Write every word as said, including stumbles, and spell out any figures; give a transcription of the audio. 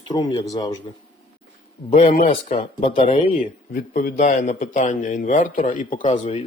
Струм, як завжди. Б М С батареї відповідає на питання інвертора і показує.